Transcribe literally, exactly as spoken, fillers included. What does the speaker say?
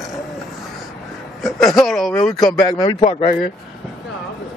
Hold on, man. We come back, man. We park right here.